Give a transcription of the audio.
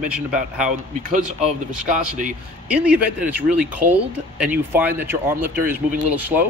Mentioned about how because of the viscosity, in the event that it's really cold and you find that your armlifter is moving a little slow,